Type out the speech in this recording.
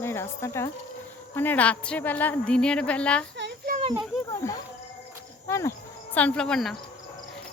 রাস্তাটা মানে রাত্রেবেলা, দিনের বেলা। না না, সানফ্লাওয়ার না।